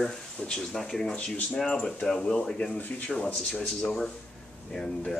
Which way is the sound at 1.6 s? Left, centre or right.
Centre.